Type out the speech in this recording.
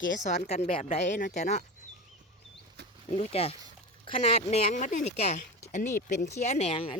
เกสรกันแบบใดเนาะจ้ะเนาะ ดูจ้ะ ขนาดแหนงมันนี่จ้ะ อันนี้เป็นเคียแหนง